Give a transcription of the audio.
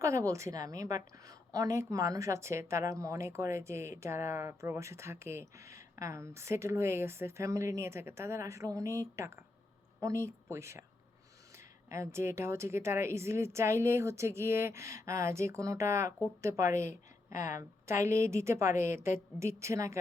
কথা বলছি না আমি, বাট অনেক মানুষ আছে তারা মনে করে যে যারা প্রবাসে থাকে, সেটেল হয়ে গেছে, ফ্যামিলি নিয়ে থাকে, তাদের আসলে অনেক টাকা, অনেক পয়সা, যে এটা হচ্ছে কি তারা ইজিলি চাইলেই হচ্ছে গিয়ে যে কোনোটা করতে পারে, চাইলেই দিতে পারে, দিচ্ছে না কেন?